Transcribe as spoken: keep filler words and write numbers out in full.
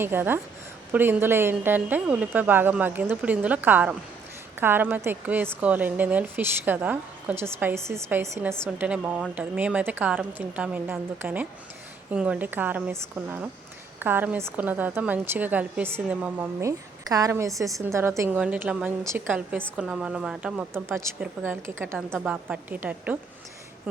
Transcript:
కదా. ఇప్పుడు ఇందులో ఏంటంటే ఉల్లిపాయ బాగా మగ్గింది. ఇప్పుడు ఇందులో కారం కారం అయితే ఎక్కువ వేసుకోవాలండి, ఎందుకంటే ఫిష్ కదా, కొంచెం స్పైసీ స్పైసీనెస్ ఉంటేనే బాగుంటుంది. మేమైతే కారం తింటామండి, అందుకనే. ఇంగోండి కారం వేసుకున్నాను. కారం వేసుకున్న తర్వాత మంచిగా కలిపేసింది మా మమ్మీ. కారం వేసేసిన తర్వాత ఇంగోండి ఇట్లా మంచిగా కలిపేసుకున్నాం అన్నమాట. మొత్తం పచ్చిమిరపకాయలకి కట్ట అంతా బాగా పట్టేటట్టు.